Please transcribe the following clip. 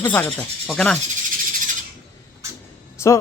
Rupees ಆಗುತ್ತೆ, ಓಕೆನಾ? So.